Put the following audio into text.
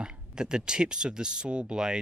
That the tips of the saw blades